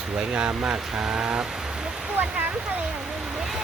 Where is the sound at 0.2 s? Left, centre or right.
Right.